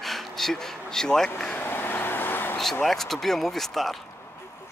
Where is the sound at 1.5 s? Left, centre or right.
Left.